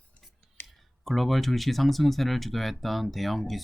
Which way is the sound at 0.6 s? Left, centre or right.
Left.